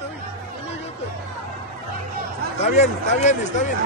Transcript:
Está bien, está bien, está bien.